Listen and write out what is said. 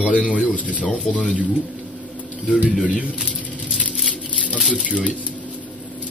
Les noyaux parce que c'est vraiment pour donner du goût. De l'huile d'olive, un peu de curry.